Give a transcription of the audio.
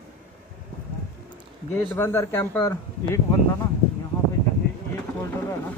Gate बंद और camper. एक बंदा ना यहाँ पे जैसे ये शोल्डर है ना।